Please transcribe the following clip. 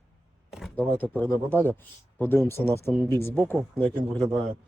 Давайте перейдемо далі, подивимося на автомобіль збоку, як він виглядає.